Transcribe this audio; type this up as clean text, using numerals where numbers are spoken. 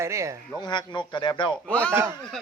เด้ หลงฮักนกกระแดบเด้า โอ้ยตา